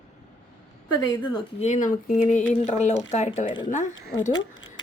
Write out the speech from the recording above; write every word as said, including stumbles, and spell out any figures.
അപ്പോൾ ദേ ഇത് നോക്കിക്കേ, നമുക്കിങ്ങനെ ഇന്റർലോക്കായിട്ട് വരുന്ന ഒരു.